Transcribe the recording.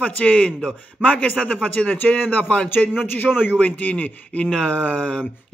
Facendo? Ma che state facendo? C'è niente da fare, non ci sono juventini in